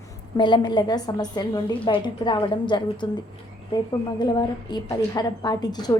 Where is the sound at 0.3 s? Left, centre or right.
Centre.